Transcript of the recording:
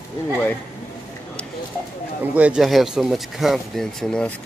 Anyway, I'm glad y'all have so much confidence in us.